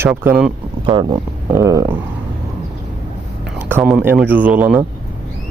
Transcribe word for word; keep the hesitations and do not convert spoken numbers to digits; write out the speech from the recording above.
Şapkanın, pardon, e, common en ucuz olanı.